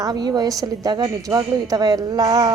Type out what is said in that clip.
ನಾವು ಈ ವಯಸ್ಸಲ್ಲಿದ್ದಾಗ ನಿಜವಾಗ್ಲೂ ಈ ಥರ ಎಲ್ಲ.